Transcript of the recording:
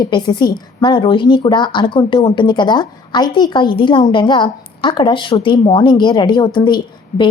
చెప్పేసేసి మన రోహిణి కూడా అనుకుంటూ ఉంటుంది కదా. అయితే ఇక ఇదిలా ఉండగా అక్కడ శృతి మార్నింగే రెడీ అవుతుంది.